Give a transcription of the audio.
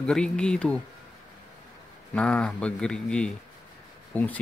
Gerigi tuh. Nah, bergerigi. Fungsi.